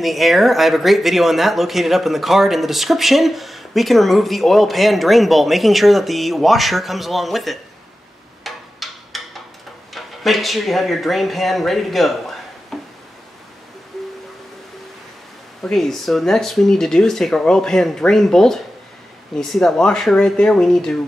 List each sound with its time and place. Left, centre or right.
0.0 s speech: centre
8.5 s a sound: centre
9.9 s speech: centre
12.7 s a sound: centre
13.9 s music: centre
15.6 s speech: centre